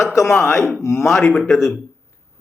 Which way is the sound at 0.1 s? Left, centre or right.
Left.